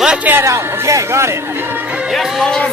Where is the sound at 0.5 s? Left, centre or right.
Right.